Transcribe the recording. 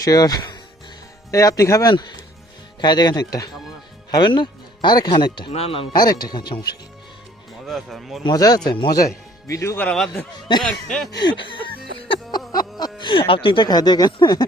Sure. এই আপনি খাবেন? খাই দেখেন একটা। খাবেন না? আরে খান একটা। না না। আরে একটা খান, সমস্যা কি? মজা আছে, মজাই। ভিডিও করা বাদ দেন। আপনি একটা খাই দেখেন।